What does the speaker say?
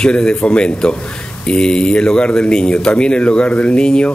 De fomento y el hogar del niño. También el hogar del niño.